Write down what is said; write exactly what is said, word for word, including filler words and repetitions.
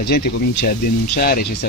La gente comincia a denunciare, c'è stata